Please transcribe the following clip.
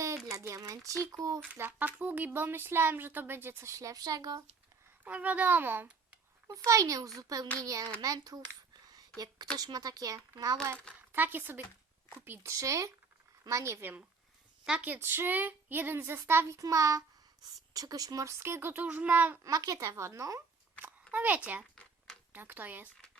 Dla diamencików, dla papugi, bo myślałem, że to będzie coś lepszego. No wiadomo, no fajne uzupełnienie elementów. Jak ktoś ma takie małe, takie sobie kupi trzy, ma, nie wiem, takie trzy, jeden zestawik ma z czegoś morskiego, to już ma makietę wodną. No wiecie, jak to jest.